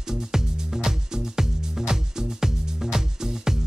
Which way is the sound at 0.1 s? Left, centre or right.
Centre.